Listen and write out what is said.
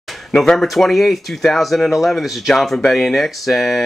November 28th, 2011. This is John from Betty and Nick's, and